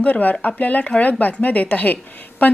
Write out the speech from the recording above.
डोंगरवार आपल्याला ठळक बातम्या देत आहे.